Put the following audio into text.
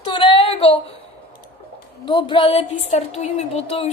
Którego? Dobra, lepiej startujmy, bo to już.